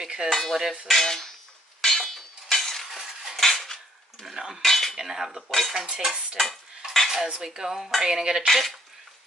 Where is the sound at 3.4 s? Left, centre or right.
Centre.